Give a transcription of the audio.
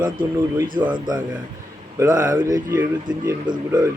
90 வயசு வாழ்ந்தாங்க. இப்போல்லாம் ஆவரேஜ் 75, 80 கூட.